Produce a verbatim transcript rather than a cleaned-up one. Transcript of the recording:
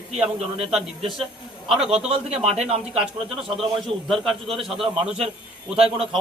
এবং জননেতার নির্দেশে আমরা গতকাল থেকে মাঠে নামছি কাজ করার জন্য। সাধারণ মানুষের উদ্ধার কার্য ধরে সাধারণ মানুষের কোথায় কোনো খাওয়া।